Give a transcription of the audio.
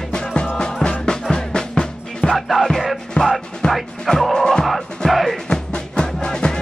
伊方原発再稼働反対。